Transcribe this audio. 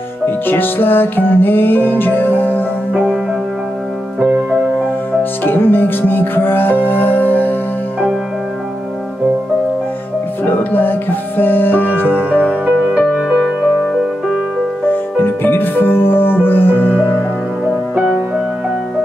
You're just like an angel. Skin makes me cry. You float like a feather in a beautiful world.